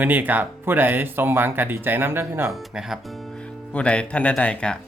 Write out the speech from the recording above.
มื้อนี้กับผู้ใดสมหวังก็ดีใจนำเด้อพี่น้องนะครับ ผู้ใดท่านใดๆก็